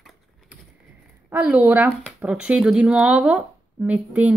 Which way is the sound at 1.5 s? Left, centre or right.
Right.